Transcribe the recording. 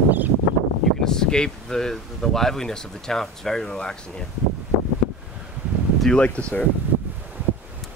You can escape the liveliness of the town. It's very relaxing here. Do you like to surf?